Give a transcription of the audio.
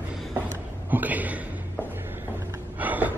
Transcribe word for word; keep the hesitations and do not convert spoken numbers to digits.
Ok.